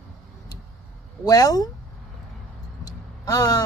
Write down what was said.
Well,